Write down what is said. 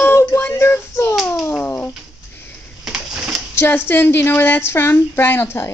Wonderful. Justin, do you know where that's from? Brian will tell you.